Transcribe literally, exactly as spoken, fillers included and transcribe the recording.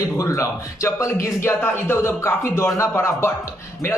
बोल रहा हूँ, चप्पल घिस गया था, इधर उधर काफी दौड़ना पड़ा, बट मेरा।